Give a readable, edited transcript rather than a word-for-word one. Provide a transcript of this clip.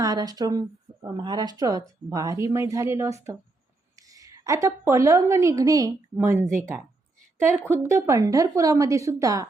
महाराष्ट्रच वारीमय झालेलं असतं. आता पलंग निघणे म्हणजे काय? तर खुद्द पंढरपुरामध्ये सुद्धा.